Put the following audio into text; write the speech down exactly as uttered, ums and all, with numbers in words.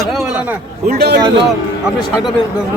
উল্টা। আপনি ষাটটা।